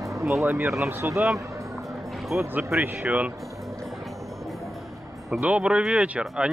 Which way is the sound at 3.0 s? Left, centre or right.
Centre.